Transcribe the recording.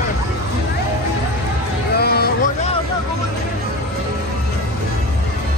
Well, no, go.